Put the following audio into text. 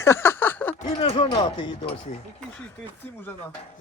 І не жонатий і досі. Які 6, 37 уже на.